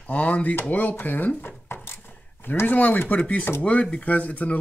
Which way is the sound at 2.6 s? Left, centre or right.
Left.